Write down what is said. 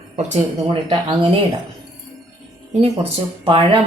കുറച്ച് ഇതും കൂടി ഇട്ട് അങ്ങനെ ഇടാം. ഇനി കുറച്ച് പഴം.